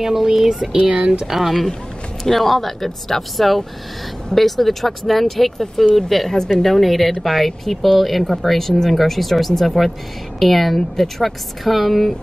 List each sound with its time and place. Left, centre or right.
0.0 s speech: centre
0.7 s speech: right
1.2 s speech: centre